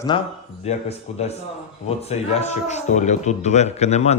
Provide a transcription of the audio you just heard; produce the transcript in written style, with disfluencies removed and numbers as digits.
Окна якось кудись в оцей ящик, що ли. Тут дверки нема.